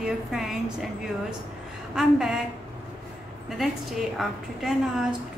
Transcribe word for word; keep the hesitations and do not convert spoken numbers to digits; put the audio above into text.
Dear friends and viewers, I'm back the next day after ten hours.